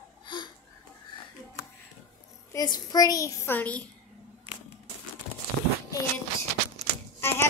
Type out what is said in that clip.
It's pretty funny. And I have